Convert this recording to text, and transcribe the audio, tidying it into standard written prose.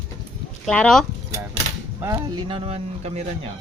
Klaro? Klaro. Malinaw naman kamera niya.